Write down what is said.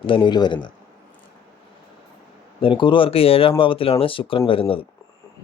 ധനുവിൽ വരുന്നത്. ധനുക്കൂറുകാർക്ക് ഏഴാം ഭാവത്തിലാണ് ശുക്രൻ വരുന്നത്.